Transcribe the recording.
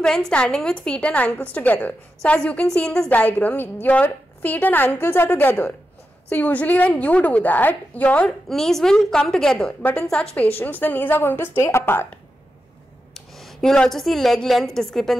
When standing with feet and ankles together. So as you can see in this diagram, your feet and ankles are together. So usually when you do that, your knees will come together, but in such patients, the knees are going to stay apart. You'll also see leg length discrepancy.